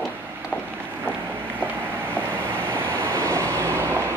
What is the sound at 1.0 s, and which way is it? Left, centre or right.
Vehicle, right.